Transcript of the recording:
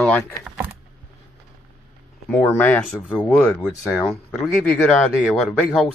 Like more mass of the wood would sound, but it'll give you a good idea what a big hole